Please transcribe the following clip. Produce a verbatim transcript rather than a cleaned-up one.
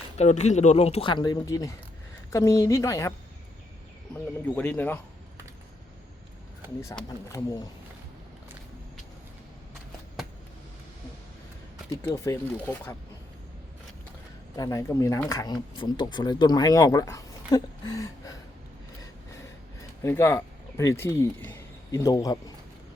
กระโดดขึ้นกระโดดลงทุกคันเลยเมื่อกี้นี่ ก็มีนิดหน่อยครับ มันมันอยู่กับดินเลยเนาะ คันนี้สามพันกว่าชั่วโมง ติ๊กเกอร์เฟรมอยู่ครบครับ ด้านในก็มีน้ำขัง ฝนตกฝนอะไรต้นไม้งอกไปแล้ว อันนี้ก็ผลิตที่ อินโดครับ